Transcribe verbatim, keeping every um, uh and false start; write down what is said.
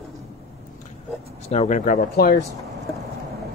So now we're gonna grab our pliers.